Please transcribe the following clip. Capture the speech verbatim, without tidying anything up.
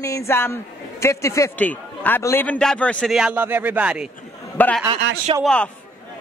Means I'm fifty fifty. I believe in diversity. I love everybody. But I, I, I show off.